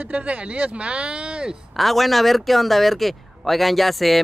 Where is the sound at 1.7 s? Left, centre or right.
Centre.